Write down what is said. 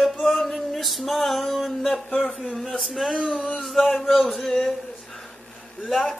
Blonde in your smile and that perfume that smells like roses, like.